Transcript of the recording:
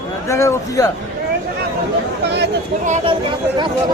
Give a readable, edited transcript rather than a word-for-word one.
দেখে।